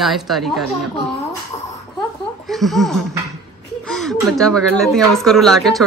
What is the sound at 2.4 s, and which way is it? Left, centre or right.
Speech, centre.